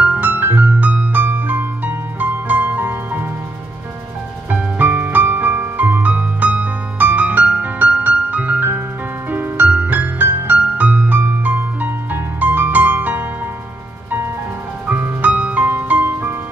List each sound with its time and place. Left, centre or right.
0.0 s music: right
0.3 s music: right
4.5 s music: right
14.9 s music: right